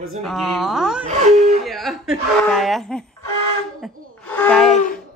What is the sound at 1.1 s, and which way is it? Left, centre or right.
Speech, right.